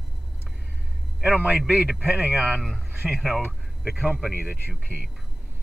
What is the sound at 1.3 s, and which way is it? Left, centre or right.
A man's voice, right.